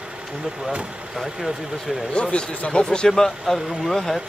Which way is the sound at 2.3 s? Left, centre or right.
Left.